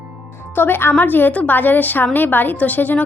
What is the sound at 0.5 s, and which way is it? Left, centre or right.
A woman's voice, left.